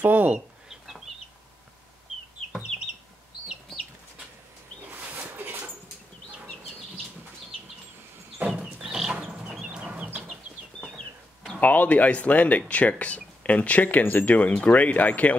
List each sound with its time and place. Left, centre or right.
0.0 s speech: right
0.7 s chicken: centre
2.7 s chicken: centre
5.3 s dog: right
8.8 s a sound: centre
9.1 s a sound: right
9.6 s chicken: centre
11.6 s speech: left